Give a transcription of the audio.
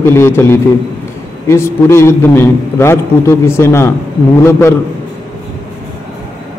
के लिए चली थी। इस पूरे युद्ध में राजपूतों की सेना मुगलों पर।